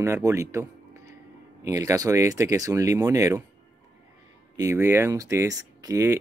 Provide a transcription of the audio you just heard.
Un arbolito, en el caso de este que es un limonero, y vean ustedes qué